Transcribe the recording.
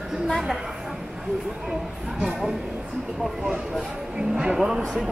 Nada. Agora eu não sei.